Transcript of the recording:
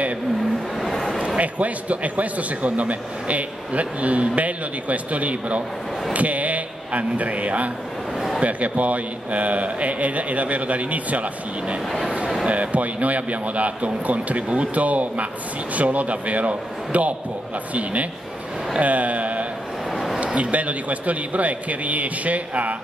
È questo secondo me è il bello di questo libro, che è Andrea, perché poi è davvero dall'inizio alla fine. Poi noi abbiamo dato un contributo, ma solo davvero dopo la fine. Il bello di questo libro è che riesce a